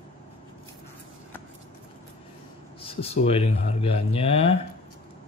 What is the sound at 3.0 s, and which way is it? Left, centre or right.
Speech, left.